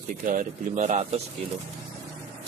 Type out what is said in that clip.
3.500 kilo.